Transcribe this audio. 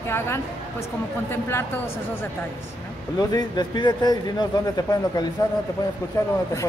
Que hagan, pues como contemplar todos esos detalles, ¿no? Lucy, despídete y dinos dónde te pueden localizar, dónde te pueden escuchar, dónde te pueden